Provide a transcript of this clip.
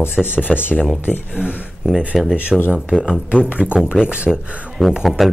Française, c'est facile à monter, mais faire des choses un peu plus complexes, où on ne prend pas le